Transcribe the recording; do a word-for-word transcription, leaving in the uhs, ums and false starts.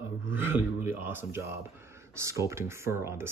A really, really awesome job sculpting fur on this.